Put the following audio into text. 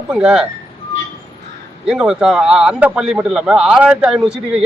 எங்க அந்த பள்ளி மட்டும் இல்லாமல் 6500 சீட்டு.